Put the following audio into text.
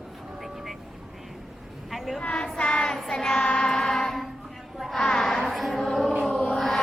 ศาสดา ตรัสรู้